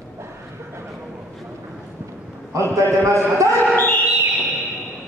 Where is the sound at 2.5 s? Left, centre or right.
Right.